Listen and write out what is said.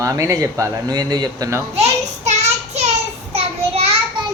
మామీనే చెప్పాలా, నువ్వు ఎందుకు చెప్తున్నావు? నేను స్టార్ట్ చేస్తా, మీరు ఆపండి.